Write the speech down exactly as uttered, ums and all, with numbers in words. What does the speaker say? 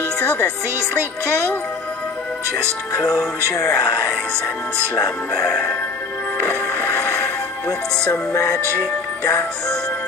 Weasel, the Sea Sleep King? Just close your eyes and slumber. With some magic dust.